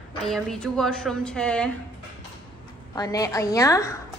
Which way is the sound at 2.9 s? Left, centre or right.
Centre.